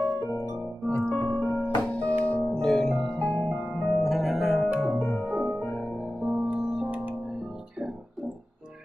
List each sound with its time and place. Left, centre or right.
0.8 s piano: left
2.2 s music: centre
2.6 s music: centre
3.9 s music: centre